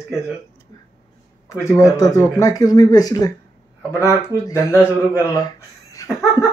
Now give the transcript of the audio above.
कुछ तू अब तो तू अपना किडनी बेच ले। अपना कुछ धंधा शुरू कर लो।